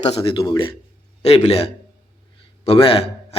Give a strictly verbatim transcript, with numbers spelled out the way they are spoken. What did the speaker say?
तासात येतो बबड्या. ए पिल्या, बब्या.